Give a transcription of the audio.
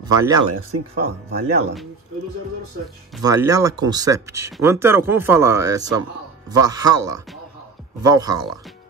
Valhalla, é assim que fala? Valhalla? Eu do 007. Valhalla Concept. O Antero, como fala essa? Valhalla. Valhalla.